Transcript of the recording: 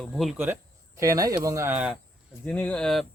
ভুল করে খেয়ে নেয় এবং যিনি